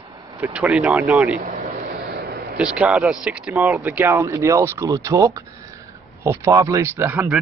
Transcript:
For $29.90. This car does 60 miles to the gallon in the old school of torque, or 5 litres to the 100.